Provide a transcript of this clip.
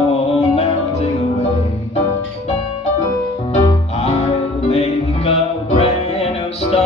All melting away. I'll make a brand new start.